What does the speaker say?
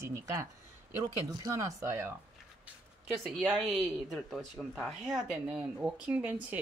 니까 이렇게 눕혀놨어요. 그래서 이 아이들도 지금 다 해야 되는 워킹 벤치에.